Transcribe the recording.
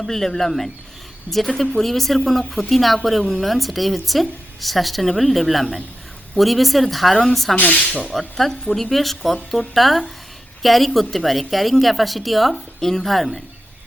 Development, যেটাতে পরিবেশের কোনো ক্ষতি না করে উন্নয়ন, সেটাই হচ্ছে সাস্টেনেবল ডেভেলপমেন্ট। পরিবেশের ধারণ সামর্থ্য, অর্থাৎ পরিবেশ কতটা ক্যারি করতে পারে, carrying capacity of environment.